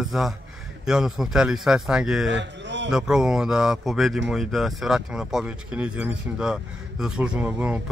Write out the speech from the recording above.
I onda smo hteli sve snage da probamo da pobedimo i da se vratimo na pobednički niz, jer mislim da zaslužujemo da budemo.